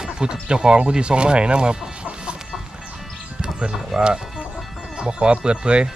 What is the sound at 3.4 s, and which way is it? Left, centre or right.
Speech, right.